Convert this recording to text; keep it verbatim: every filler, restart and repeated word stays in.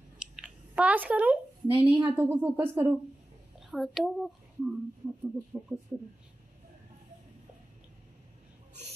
पास करूं? नहीं नहीं, हाथों को फोकस करो। हाथों को, हाँ, हाथों को फोकस करो।